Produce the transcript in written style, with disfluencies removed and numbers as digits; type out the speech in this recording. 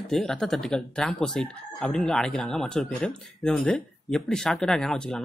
அடுத்து ரத்த தட்டுகள் த்ராம்போசைட் அப்படின்னு அழைக்கிறாங்க மற்றொரு பேர். இதை வந்து எப்படி ஷார்ட்கட்டாக ஞாபகம் வச்சுக்கலாம்.